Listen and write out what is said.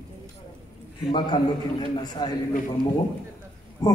Kimba kando kinxenna Saheli do Bamboxo. Ho.